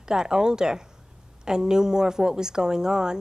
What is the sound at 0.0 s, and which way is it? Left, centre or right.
A woman's voice, right.